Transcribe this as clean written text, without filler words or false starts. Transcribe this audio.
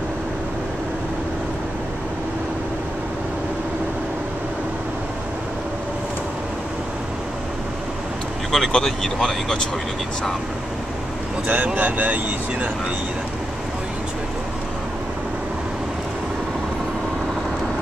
如果你覺得熱，可能應該除咗件衫。唔使唔使唔使，熱先啦，你熱啦。我已經除咗。